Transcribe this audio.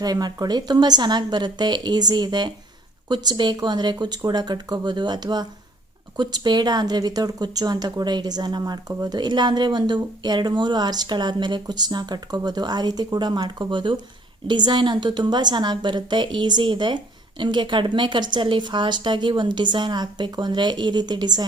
Try ಮಾಡ್ಕೊಳ್ಳಿ, ತುಂಬ ಚೆನ್ನಾಗಿ ಬರುತ್ತೆ, ಈಸಿ ಇದೆ. ಕುಚ್ಚು ಬೇಕು ಅಂದರೆ ಕುಚ್ಚು ಕೂಡ ಕಟ್ಕೋಬೋದು, ಅಥವಾ ಕುಚ್ಚು ಬೇಡ ಅಂದರೆ ವಿತೌಟ್ ಕುಚ್ಚು ಅಂತ ಕೂಡ ಈ ಡಿಸೈನ್ನ ಮಾಡ್ಕೋಬೋದು. ಇಲ್ಲಾಂದರೆ ಒಂದು 2-3 ಆರ್ಚ್ಗಳಾದಮೇಲೆ ಕುಚ್ಚನ್ನ ಕಟ್ಕೋಬೋದು, ಆ ರೀತಿ ಕೂಡ ಮಾಡ್ಕೋಬೋದು. ಡಿಸೈನ್ ಅಂತೂ ತುಂಬ ಚೆನ್ನಾಗಿ ಬರುತ್ತೆ, ಈಸಿ ಇದೆ. ನಿಮಗೆ ಕಡಿಮೆ ಖರ್ಚಲ್ಲಿ ಫಾಸ್ಟಾಗಿ ಒಂದು ಡಿಸೈನ್ ಹಾಕಬೇಕು ಅಂದರೆ ಈ ರೀತಿ ಡಿಸೈನ್.